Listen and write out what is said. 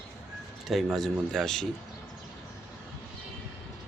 তাই মাঝে মধ্যে আসি।